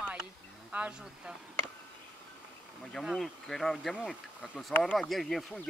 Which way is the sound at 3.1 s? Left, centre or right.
Centre.